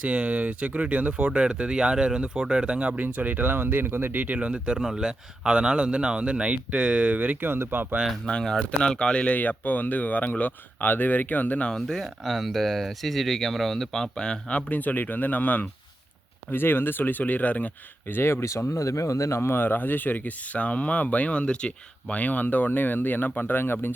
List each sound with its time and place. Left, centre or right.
0.0 s speech: right
4.4 s speech: right
7.4 s speech: right
8.3 s speech: centre
9.3 s speech: left
11.7 s speech: centre
14.7 s speech: left
16.5 s speech: left
18.1 s speech: left
18.7 s speech: left
22.1 s speech: left